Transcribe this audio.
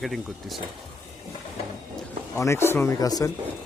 Packeting করতেছে। অনেক শ্রমিক আছেন।